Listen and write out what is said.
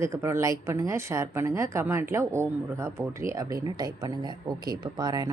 அதுக்கப்புறம் லைக் பண்ணுங்கள், ஷேர் பண்ணுங்கள், கமெண்ட்டில் ஓம் முருகா போற்றி அப்படின்னு டைப் பண்ணுங்கள். ஓகே, இப்போ பாராயணம்.